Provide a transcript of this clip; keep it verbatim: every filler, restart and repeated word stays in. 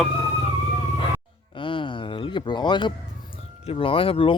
อ่าเรียบร้อยครับ เรียบร้อยครับลง